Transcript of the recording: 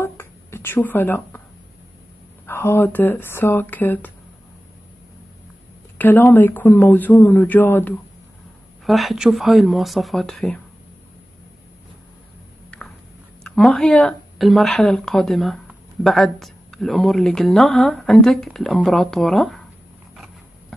تشوفه لا، هادئ ساكت، كلامه يكون موزون وجاد، فراح تشوف هاي المواصفات فيه. ما هي المرحلة القادمة بعد الأمور اللي قلناها؟ عندك الإمبراطورة.